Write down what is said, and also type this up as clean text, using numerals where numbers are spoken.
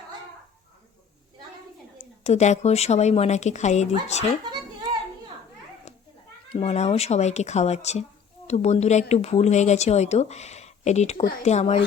তো দেখো সবাই মনাকে খাইয়ে দিচ্ছে, মনাও সবাইকে খাওয়াচ্ছে। তো বন্ধুরা একটু ভুল হয়ে গেছে হয়তো এডিট করতে আমার।